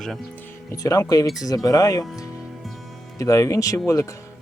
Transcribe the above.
Вже. І цю рамку я відси забираю, кидаю в інший вулик.